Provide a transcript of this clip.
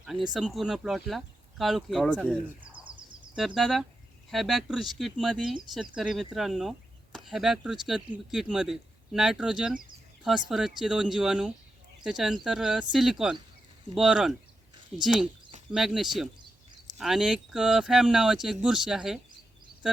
आणि संपूर्ण प्लॉटला काळोखी एक चांगली काळोखी आहे. होती. तर दादा, ह्या बॅक्टरीज किटमध्ये, शेतकरी मित्रांनो, ह्या बॅक्टरीज किटमध्ये नायट्रोजन, फॉस्फरसचे दोन जीवाणू, त्याच्यानंतर silicon, boron, zinc, magnesium आणि एक फॅम नावाची एक बुरशी आहे. तर.